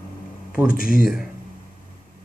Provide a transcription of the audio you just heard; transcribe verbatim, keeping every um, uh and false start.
Por dia.